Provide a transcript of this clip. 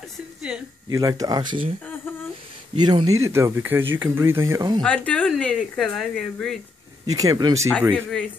Oxygen. You like the oxygen? Uh-huh. You don't need it though, because you can breathe on your own. I do need it because I can't breathe. You can't. Let me see you breathe. I can't breathe.